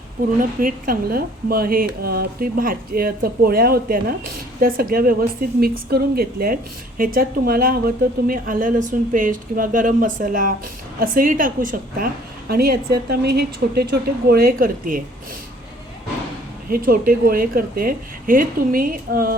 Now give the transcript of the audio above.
पूर्ण पीठ चांगलं मग हे ती भाजी पोळ्या होत्या ना, त्या सगळ्या व्यवस्थित मिक्स करून घेतल्या आहेत. ह्याच्यात तुम्हाला हवं तर तुम्ही आलं लसूण पेस्ट किंवा गरम मसाला असंही टाकू शकता. आणि याचे आता मी हे छोटे छोटे गोळे करते, हे छोटे गोळे करते. हे तुम्ही